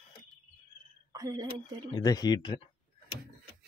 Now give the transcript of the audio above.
அதெல்லாம் எனக்கு தெரியல. இது ஹீட்ரு.